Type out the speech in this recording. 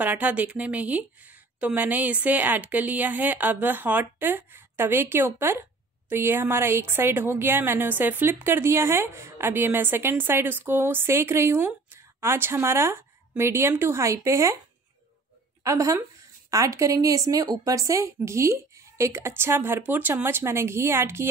पराठा देखने में ही। तो मैंने इसे ऐड कर लिया है अब हॉट तवे के ऊपर। तो ये हमारा एक साइड हो गया है, मैंने उसे फ्लिप कर दिया है। अब ये मैं सेकंड साइड उसको सेक रही हूँ। आँच हमारा medium to high पे है। अब हम ऐड करेंगे इसमें ऊपर से घी। एक अच्छा भरपूर चम्मच मैंने घी ऐड किया।